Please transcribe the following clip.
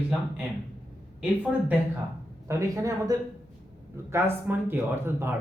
লিখলাম এম। এরপরে দেখা, তাহলে এখানে আমাদের কাজ মানে কি, অর্থাৎ ভার্ব।